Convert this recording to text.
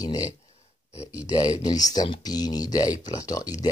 Idee, negli stampini idee